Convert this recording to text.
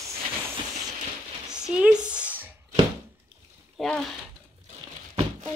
Sis. Ja.